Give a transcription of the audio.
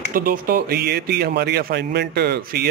तो दोस्तों ये थी हमारी असाइनमेंट।